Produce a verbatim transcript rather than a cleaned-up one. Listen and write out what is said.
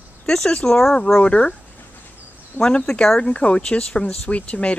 This is Laura Roeder, one of the garden coaches from the Sweet Tomato.